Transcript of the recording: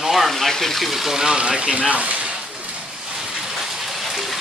Arm, and I couldn't see what was going on, and I came out.